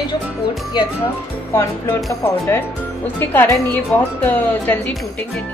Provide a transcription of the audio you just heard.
जो कोट किया था कॉर्नफ्लोर का पाउडर, उसके कारण ये बहुत जल्दी टूटेंगे नहीं।